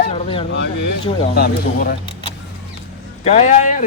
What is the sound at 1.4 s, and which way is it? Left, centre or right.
Speech, left.